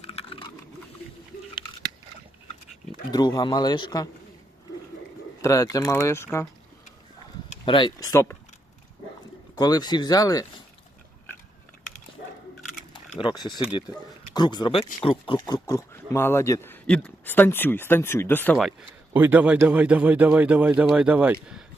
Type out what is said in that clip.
Друга малишка. Третя малишка. Рей, стоп. Коли всі взяли. Роксі, сидіти. Круг зроби. Круг, круг, круг, круг. Молодець. І станцюй, станцюй, доставай. Ой, давай, давай, давай, давай, давай, давай, давай.